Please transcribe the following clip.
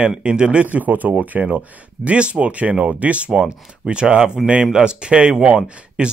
In the Litli-Hrútur volcano. This volcano, this one, which I have named as K1, is